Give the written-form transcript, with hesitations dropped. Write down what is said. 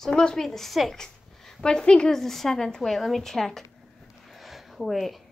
So it must be the 6th. But I think it was the 7th. Wait, let me check. Wait.